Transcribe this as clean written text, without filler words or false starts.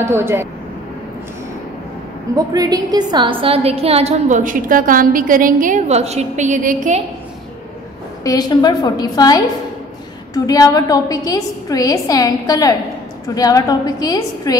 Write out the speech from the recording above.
हो जाए। Book reading के साथ साथ देखें, आज हम वर्कशीट का काम भी करेंगे। वर्कशीट पे ये देखें, page number 45। Today our topic is trace and colour. Today our topic is trace।